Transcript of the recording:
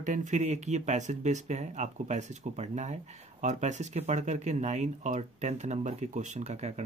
10। फिर एक ये पैसेज बेस पे है, आपको पैसेज को पढ़ना है और पैसेज के पढ़ करके 9 और 10th number के क्वेश्चन का क्या करना।